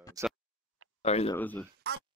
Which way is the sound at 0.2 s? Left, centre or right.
Centre.